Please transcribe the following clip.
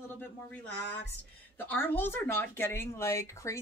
Little bit more relaxed. The armholes are not getting like crazy.